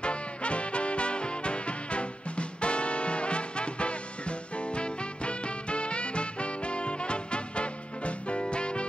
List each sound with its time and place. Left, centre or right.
0.0 s music: left